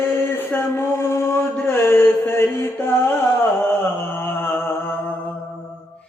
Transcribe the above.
समुद्र सरिता.